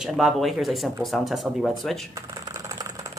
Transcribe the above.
And by the way, here's a simple sound test of the red switch.